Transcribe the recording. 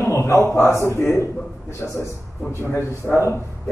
Ao passo que, vou deixar só esse pontinho registrado,